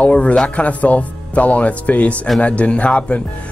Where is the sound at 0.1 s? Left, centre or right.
Left.